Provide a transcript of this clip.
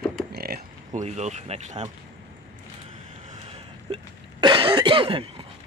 Yeah, we'll leave those for next time.